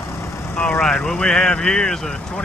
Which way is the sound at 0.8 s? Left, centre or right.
Centre.